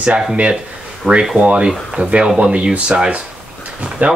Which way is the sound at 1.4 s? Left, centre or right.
Right.